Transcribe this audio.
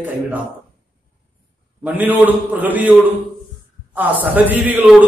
കൈവിടാത്തത്. മണ്ണിനോടും പ്രകൃതിയോടും ആ സഹജീവികളോടും.